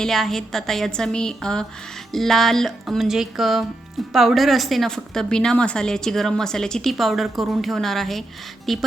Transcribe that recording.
आहेत. आता याचं मी लाल म्हणजे एक पावडर असते ना, फक्त बिना मसाल्याची, गरम मसाल्याची, ती पावडर करून ठेवणार आहे. ती पण.